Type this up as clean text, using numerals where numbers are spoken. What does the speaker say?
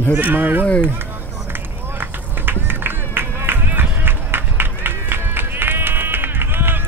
Hit it my way.